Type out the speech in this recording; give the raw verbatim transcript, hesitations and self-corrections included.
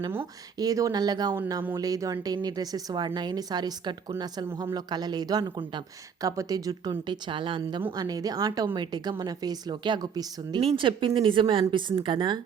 మనము ఏదో నల్లగా ఉన్నాము, లేదు అంటే ఎన్ని డ్రెస్సెస్ వాడినా, ఎన్ని సారీస్ కట్టుకున్నా అసలు మొహంలో కళ లేదు అనుకుంటాం. కాకపోతే జుట్టు ఉంటే చాలా అందము అనేది ఆటోమేటిక్గా మన ఫేస్లోకి అగుపిస్తుంది. నేను చెప్పింది నిజమే అనిపిస్తుంది కదా.